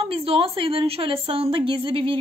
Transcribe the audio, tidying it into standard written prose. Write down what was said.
Biz doğal sayıların şöyle sağında gizli bir virgül